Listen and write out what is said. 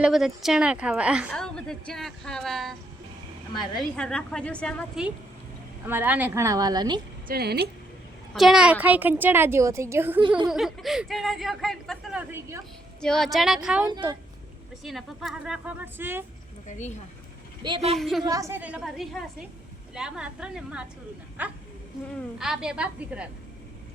એટલે બધા ચણા ખાવા. આવો બધા ચણા ખાવા. અમારે રવિ હાર રાખવા જશે આમાંથી. અમારે આને ઘણા વાલાની ચણે ની. ચણા ખાઈ ખાઈને ચણા જેવો થઈ ગયો. ચણા જેવો ખાઈને પતલો થઈ ગયો. જો ચણા ખાવ ને તો. પછી એના પપ્પા હાર રાખવા મળશે. બે બાપ દીકરો હશે ને એના રિહા છે, એટલે આમાં ત્રણે માં છોરુના. હા, આ બે બાપ દીકરાના.